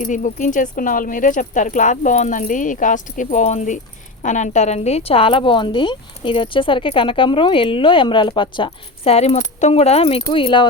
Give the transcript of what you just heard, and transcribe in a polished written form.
ఇది బుకింగ్ చేసుకున్న వాళ్ళు మీరే చెప్తారు, క్లాత్ బాగుందండి, ఈ కాస్ట్కి బాగుంది అని అంటారండి. చాలా బాగుంది. ఇది వచ్చేసరికి కనకాంబరం ఎల్లో ఎమరాల్డ్ పచ్చ శారీ మొత్తం కూడా మీకు ఇలా.